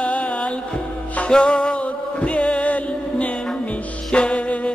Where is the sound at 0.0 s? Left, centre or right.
Left.